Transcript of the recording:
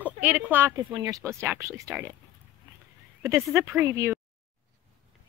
8 o'clock is when you're supposed to actually start it. But this is a preview.